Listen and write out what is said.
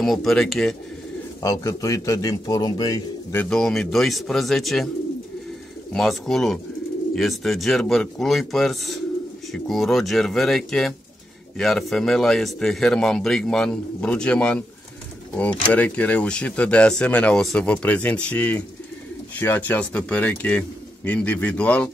O pereche alcătuită din porumbei de 2012. Masculul este Gerber Kuipers și cu Roger Vereche, iar femela este Herman Brigman Brugeman, o pereche reușită. De asemenea, o să vă prezint și această pereche individual.